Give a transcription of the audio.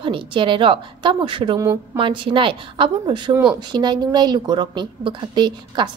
Dophani cherairok tamo swrwngmung mansinai, abono swngmung sinai nuknai lukurokni bwkhaktwi kasa.